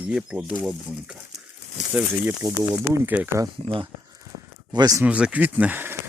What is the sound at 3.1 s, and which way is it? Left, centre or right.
Speech, centre.